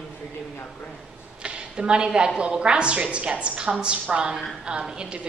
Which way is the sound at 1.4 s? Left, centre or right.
Right.